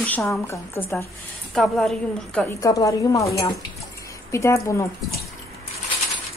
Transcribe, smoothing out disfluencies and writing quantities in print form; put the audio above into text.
Yumuşam qızlar. Qabları yumalıyam. Bir də bunu.